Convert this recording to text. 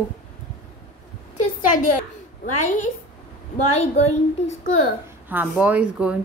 To study. Why is boy going to school? Boy is going.